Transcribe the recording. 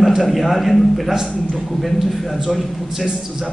Materialien und belastenden Dokumente für einen solchen Prozess.